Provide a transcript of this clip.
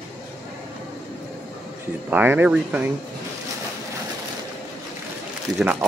She's buying everything. She's in an